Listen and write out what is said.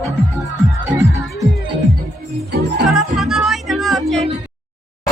চলো, ফাঁকা হয়, দেখা হচ্ছে।